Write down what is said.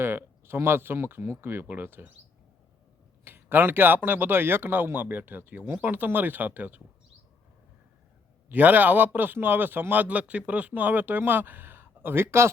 સમાજ સમક્ષ મૂકવી પડે છે, કારણ કે આપણે બધા એક નાવમાં બેઠા છીએ. હું પણ તમારી સાથે છું. જ્યારે આવા પ્રશ્નો આવે, સમાજલક્ષી પ્રશ્નો આવે, તો એમાં વિકાસ.